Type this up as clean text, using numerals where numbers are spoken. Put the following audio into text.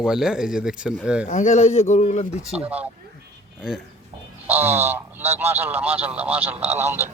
মোবাইলে এই যে দেখছেন। আঙ্কেল, ওই যে গরুগুলো দিচ্ছি। মাশাল্লাহ মাশাল্লাহ মাশাল্লাহ, আলহামদুলিল্লাহ।